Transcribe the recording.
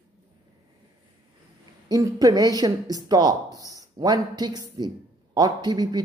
Inflammation stops. One Tixnip or TBP